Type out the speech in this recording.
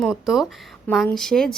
মতো মাংসে।